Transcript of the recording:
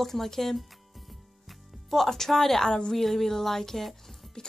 Looking like him. But I've tried it and I really, really like it.